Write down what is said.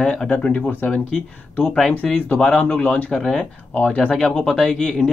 है अड्डा 24/7 की, तो वो प्राइम सीरीज दोबारा हम लोग लॉन्च कर रहे हैं। और जैसा कि आपको पता है कि इंडिया